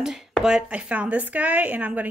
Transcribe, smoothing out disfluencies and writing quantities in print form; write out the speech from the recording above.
But I found this guy and I'm going to